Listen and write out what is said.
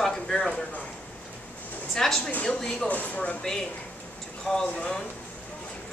Stock and barrel or not. It's actually illegal for a bank to call a loan if you